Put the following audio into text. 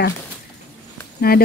Nah, ada.